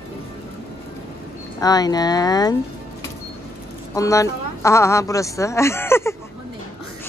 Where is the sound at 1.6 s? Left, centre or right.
Centre.